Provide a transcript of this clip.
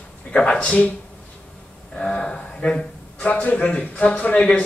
그러니까 마치 그러니까 플라톤이 그런 플라톤에게.